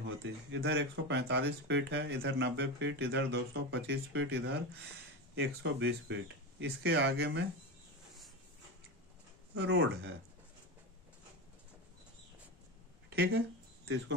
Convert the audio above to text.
होती। इधर 145 फीट है, इधर 90 फीट, इधर 225 फीट, इधर 120 फीट। इसके आगे में रोड है, ठीक है। तो इसको।